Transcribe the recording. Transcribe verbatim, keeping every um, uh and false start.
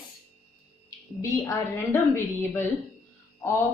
Be a random variable of.